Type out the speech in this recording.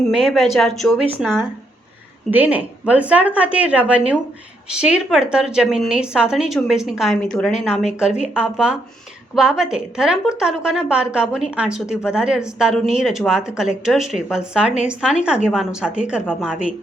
મે 2024ના દિને વલસાડ ખાતે revenue share પડતર જમીનની સાથણી ઝુંબેશની કાયમી ધોરણે નામે કરવી આપવા બાબતે ધરમપુર તાલુકાના 12 ગામોની 800થી વધારે અરજદારોની રજૂઆત કલેક્ટર શ્રી વલસાડને સ્થાનિક આગેવાનો સાથે કરવામાં આવી.